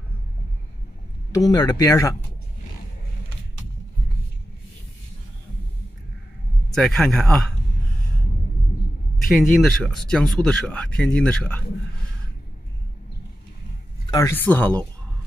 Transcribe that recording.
东面的边上，再看看啊，天津的车，江苏的车，天津的车，24号楼。